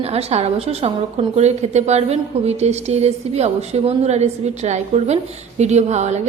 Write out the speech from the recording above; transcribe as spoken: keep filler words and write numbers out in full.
আর সারা বছর সংরক্ষণ করে খেতে পারবেন। খুবই টেস্টি রেসিপি। অবশ্যই বন্ধুরা রেসিপি ট্রাই করবেন। ভিডিও ভালো লাগলে।